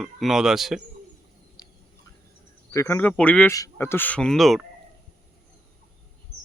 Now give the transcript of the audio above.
নদ আছে। তো এখানকার পরিবেশ এত সুন্দর।